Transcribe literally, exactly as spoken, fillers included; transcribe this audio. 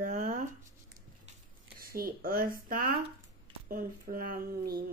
Da. Și ăsta un flamingo.